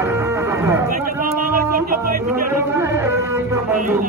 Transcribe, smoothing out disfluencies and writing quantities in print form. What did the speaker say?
Gandia Fama ngay sottee ko ay butéel.